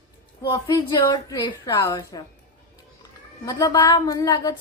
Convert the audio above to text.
Coffee જેવો test આવે છે. મતલબ આ મને લાગે.